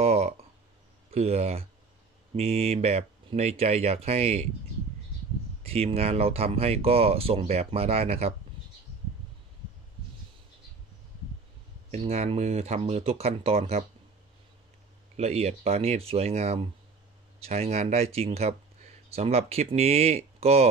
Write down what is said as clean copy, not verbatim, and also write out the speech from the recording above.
ก็ เผื่อ มีแบบในใจอยากให้ ทีมงานเราทำให้ก็ส่งแบบมาได้นะครับ เป็นงานมือทำมือทุกขั้นตอนครับ ละเอียดปราณีตสวยงาม ใช้งานได้จริงครับ สำหรับคลิปนี้ก็